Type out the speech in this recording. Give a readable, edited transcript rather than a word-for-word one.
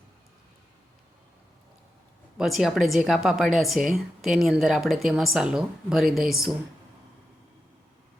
પછી આપણે જે કાપા પાડ્યા છે તેની અંદર આપણે તે મસાલો ભરી દઈશું.